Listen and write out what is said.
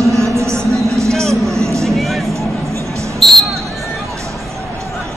Display.